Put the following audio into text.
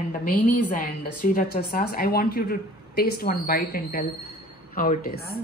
And mayonnaise and sriracha sauce. I want you to taste one bite and tell how it is.